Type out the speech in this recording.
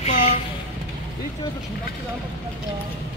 1조에서 두 바퀴를 한 바퀴 가져가.